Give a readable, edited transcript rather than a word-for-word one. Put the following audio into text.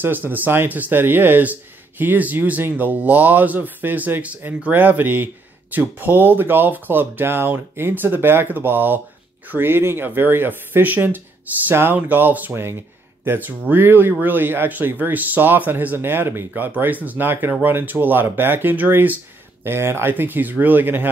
And the scientist that he is, he is using the laws of physics and gravity to pull the golf club down into the back of the ball, creating a very efficient, sound golf swing that's really, really actually very soft on his anatomy. Bryson's not going to run into a lot of back injuries, and I think he's really going to have